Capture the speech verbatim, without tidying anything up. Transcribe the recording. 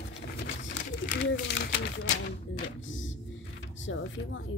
We are going to be drawing this. So if you want, you